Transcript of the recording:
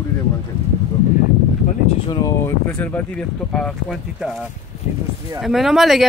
Ma lì ci sono preservativi a quantità industriale. E meno male che